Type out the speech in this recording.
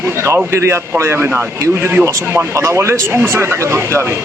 কাউকে রেয়াত করা যাবে না। কেউ যদি অসম্মান কথা বলে সঙ্গে সঙ্গে তাকে ধরতে হবে।